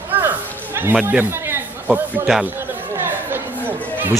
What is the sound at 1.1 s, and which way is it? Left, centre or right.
Speech, right.